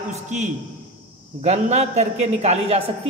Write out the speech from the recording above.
उसकी गणना करके निकाली जा सकती।